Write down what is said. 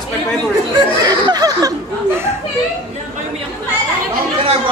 My favorite.